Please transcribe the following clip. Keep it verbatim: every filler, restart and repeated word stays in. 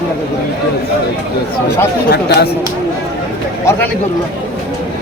Organic গরু।